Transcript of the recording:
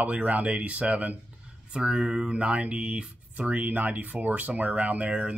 Probably around 87 through 93, 94, somewhere around there. And